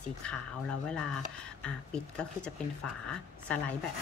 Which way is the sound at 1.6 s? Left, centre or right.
Centre.